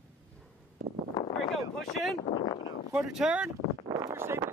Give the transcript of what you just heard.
Here we go, push in, quarter turn, safety.